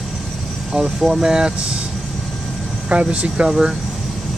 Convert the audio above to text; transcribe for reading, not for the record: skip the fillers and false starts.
All the floor mats, privacy cover.